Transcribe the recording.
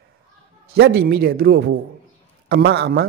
ရပ်တည်မိတဲ့သူတို့အဖို့ အမအမ